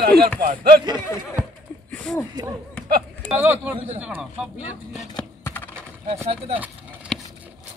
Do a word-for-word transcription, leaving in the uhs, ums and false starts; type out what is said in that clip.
হাজার পাঁচ। তোমার পিছনে কেন সব প্লেয়ার? হ্যাঁ, সাইকেল দাও।